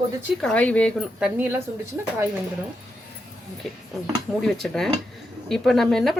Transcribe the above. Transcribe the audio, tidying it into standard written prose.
கொதிச்சு காய் வேகணும். தண்ணியெல்லாம் சுண்டுச்சுன்னா காய் வெந்துடும். ஓகே, மூடி வச்சிடுறேன். இப்போ நம்ம என்ன